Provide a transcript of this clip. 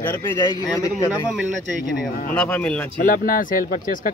घर पे जाएगी, हमें तो मुनाफा मिलना चाहिए कि नहीं? मुनाफा मिलना चाहिए। मतलब अपना सेल परचेस का।